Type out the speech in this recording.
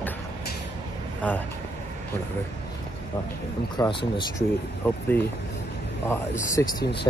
Whatever. I'm crossing the street. Hopefully, 16 seconds.